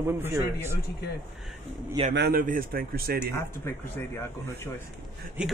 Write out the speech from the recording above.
Whim of Crusadia Heroes. OTK. Yeah, man over here's playing Crusadia. I have to play Crusadia, I've got no choice. He